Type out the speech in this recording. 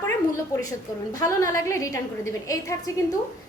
মূল্য পরিশোধ করবেন, ভালো না লাগলে রিটার্ন করে দেবেন। এই থাকছে কিন্তু।